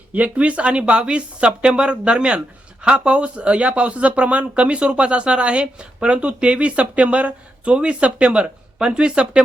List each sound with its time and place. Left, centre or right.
0.1 s speech: right